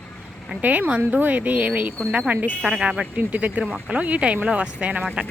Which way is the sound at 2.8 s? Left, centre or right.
Centre.